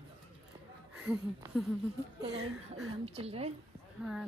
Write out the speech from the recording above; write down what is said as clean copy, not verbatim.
तो अभी हम चल रहे हैं। हाँ।